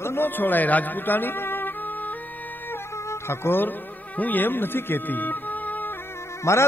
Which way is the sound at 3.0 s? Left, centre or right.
Left.